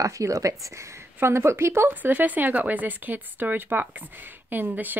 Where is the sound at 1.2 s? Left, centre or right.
Right.